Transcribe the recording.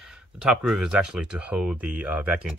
The top groove is actually to hold the vacuum